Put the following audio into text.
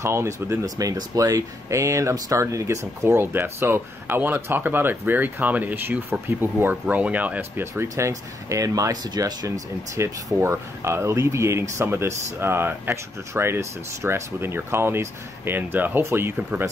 Colonies within this main display, and I'm starting to get some coral death. So I want to talk about a very common issue for people who are growing out SPS reef tanks and my suggestions and tips for alleviating some of this extra detritus and stress within your colonies, and hopefully you can prevent